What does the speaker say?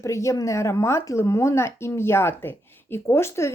Приємний аромат лимона і м'яти. І коштує